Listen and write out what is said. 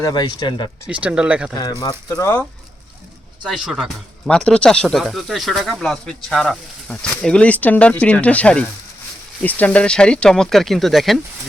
ভাই standard. Standard লেখা থাকে। হ্যাঁ, মাত্র 400 টাকা। মাত্র 400 টাকা। মাত্র 400 টাকা, ব্লাউজ পিস ছাড়া। আচ্ছা, এগুলো স্ট্যান্ডার্ড প্রিন্টের শাড়ি, স্ট্যান্ডার্ডের শাড়ি চমৎকার কিন্তু দেখেন।